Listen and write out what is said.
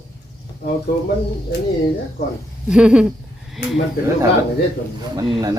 เอาตัวมันอันนี้เนี่ยก่อน มันเป็นรูปร่างเลยเด้ตัวนี้ มันนั่น